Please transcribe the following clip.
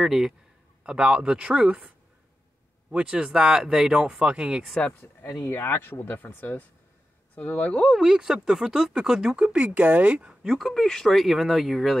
About the truth, which is that they don't fucking accept any actual differences. So they're like, oh, we accept differences because you could be gay, you could be straight, even though you really